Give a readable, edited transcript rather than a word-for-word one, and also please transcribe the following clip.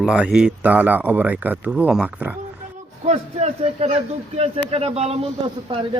তাআলা ওয়া বারাকাতুহু ওয়া মাগফিরাহ। কষ্টে আছে, কেটা দুঃখে আছে, কেটা ভালো মন্দ আছে, তার।